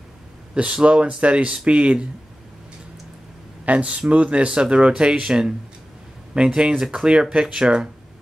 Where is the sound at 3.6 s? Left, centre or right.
Right.